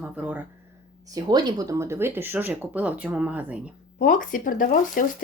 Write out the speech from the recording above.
Аврора. Сьогодні будемо дивитися, що ж я купила в цьому магазині. По акції продавався ось.